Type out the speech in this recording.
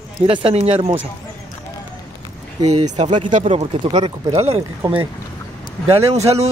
Mira esta niña hermosa. Está flaquita, pero porque toca recuperarla, hay que comer. Dale un saludo.